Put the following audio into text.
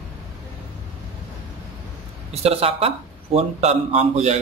इस तरह से आपका phone turn on हो जाएगा।